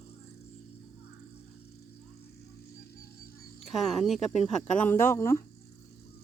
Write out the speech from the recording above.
ค่ะ อันนี้ก็เป็นผักกะหล่ำดอกเนาะ